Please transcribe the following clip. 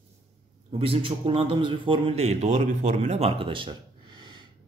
Bu bizim çok kullandığımız bir formül değil. Doğru bir formül ama arkadaşlar.